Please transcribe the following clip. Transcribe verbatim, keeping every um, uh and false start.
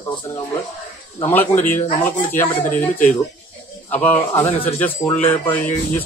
പ്രവർത്തനങ്ങൾ നമ്മൾ നമ്മളെ കൊണ്ട് രീതി നമ്മളെ കൊണ്ട് ചെയ്യാൻ പറ്റുന്ന രീതിയിൽ ചെയ്തു. അപ്പോൾ അതനുസരിച്ച് സ്കൂളിൽ ഇപ്പോൾ ഈ ഈ.